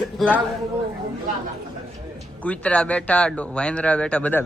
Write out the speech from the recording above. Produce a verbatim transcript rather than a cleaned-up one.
કૂતરા બેઠા, વાંદરા બેઠા, બધા.